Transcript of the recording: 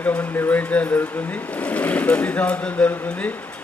నిర్వహించడం జరుగుతుంది. ప్రతి సంవత్సరం జరుగుతుంది.